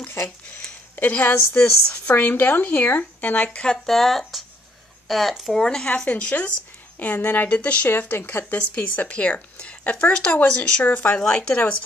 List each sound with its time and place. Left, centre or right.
0.9 s speech: left
1.6 s speech: centre
2.0 s speech: left
3.7 s speech: centre
5.6 s speech: centre
5.9 s speech: left
7.9 s speech: left
8.5 s speech: left
11.2 s speech: centre